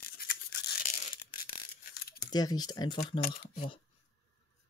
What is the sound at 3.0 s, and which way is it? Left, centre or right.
Speech, left.